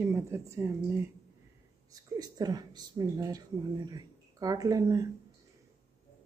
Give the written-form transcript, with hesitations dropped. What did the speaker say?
की मदद से हमने इसको इस तरह बिस्मिल्लाहिर्रहमानिर्रहीम काट लेना है।